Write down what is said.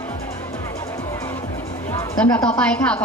ลำดับต่อไปค่ะ